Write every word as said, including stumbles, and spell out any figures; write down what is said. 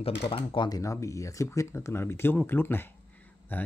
Tâm qua bán con thì nó bị khiếm khuyết, tức là nó bị thiếu một cái nút này. Đấy.